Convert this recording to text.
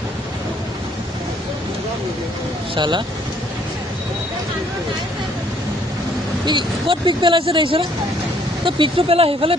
চালা ক'ত পিক পেলাইছে দেখিছে? তই পিকটো পেলাই সেইফালে।